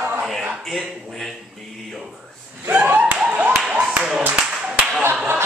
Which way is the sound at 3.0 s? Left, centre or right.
Right.